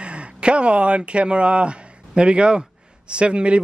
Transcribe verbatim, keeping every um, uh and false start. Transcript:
Come on, camera. There we go. seven millivolts.